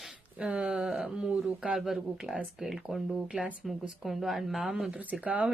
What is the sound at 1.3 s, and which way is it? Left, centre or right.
Speech, right.